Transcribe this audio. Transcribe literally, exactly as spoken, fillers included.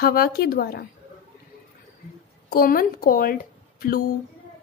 हवा के द्वारा। Common cold, flu.